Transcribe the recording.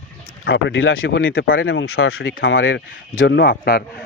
আপনি ডিলারশিপও নিতে পারেন এবং সরাসরি খামারের জন্য আপনার।